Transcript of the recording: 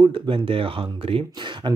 When they are hungry, and